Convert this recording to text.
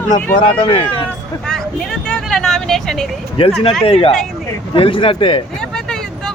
పోరాటమే. నిరుద్యోగుల నామినేషన్ ఇది. గెలిచినట్టే, ఇక గెలిచినట్టే. ఇదే పెద్ద యుద్ధం.